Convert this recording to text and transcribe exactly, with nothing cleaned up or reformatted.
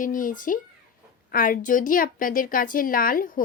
নিয়েছি। আর যদি আপনাদের কাছে লাল।